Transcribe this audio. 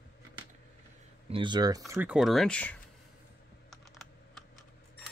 And these are 3/4 inch.